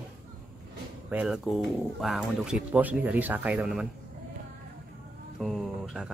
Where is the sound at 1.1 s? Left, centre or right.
Centre.